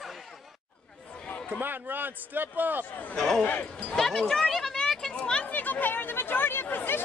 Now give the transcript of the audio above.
Come on, Ron, step up. The majority of Americans want single payer. The majority of physicians.